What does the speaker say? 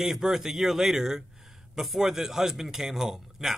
Gave birth a year later before the husband came home. Now,